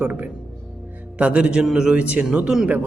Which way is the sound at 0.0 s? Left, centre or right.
Right.